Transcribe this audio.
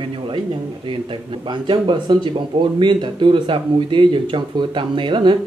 Manual អីយើងរៀនទៅបាទអញ្ចឹងបើសិនជាបងប្អូនមានតែទូរស័ព្ទមួយទេយើងចង់ធ្វើ thumbnail ណា។